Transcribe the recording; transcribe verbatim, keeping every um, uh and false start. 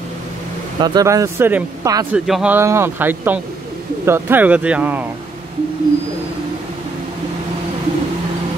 那这班是四点八次，就花东号台东的太鲁阁这样哦。